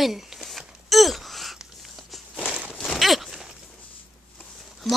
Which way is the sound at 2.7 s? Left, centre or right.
Centre.